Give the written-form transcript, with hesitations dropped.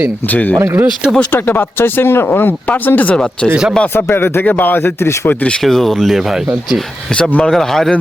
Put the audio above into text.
জি। অনেক রুষ্টপুষ্ট একটা বাচ্চা হয়েছে, অনেক পার্সেন্টেজের বাচ্চা হয়েছে। এইসব বাচ্চা পেটে থেকে বাড়াইছে 30-35 কেজি ওজন নিয়ে ভাই। এসব মনে করেন হাই।